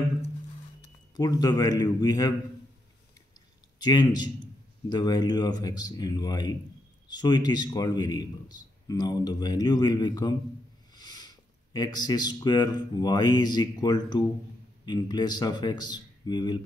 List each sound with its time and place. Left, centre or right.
1.1 s a man's voice: centre
3.8 s a man's voice: centre